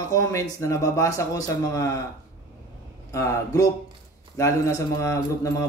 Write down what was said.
Comments na nababasa ko sa mga group, lalo na sa mga group ng mga